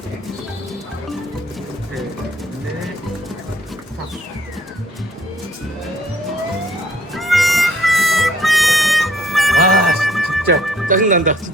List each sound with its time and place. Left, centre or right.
7.1 s harmonica: centre
9.7 s gargling: centre
10.8 s speech: right